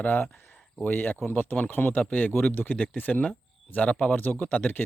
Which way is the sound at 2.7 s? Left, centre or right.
Left.